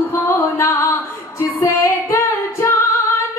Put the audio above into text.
होना, जिसे दिल जान।